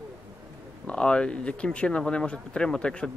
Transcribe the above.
Ну, а яким чином вони можуть підтримати, якщо